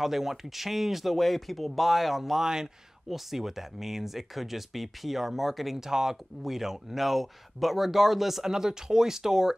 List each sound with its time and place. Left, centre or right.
0.0 s speech: centre
2.4 s speech: centre
5.8 s speech: centre